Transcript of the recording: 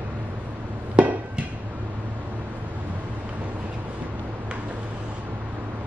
(no speech)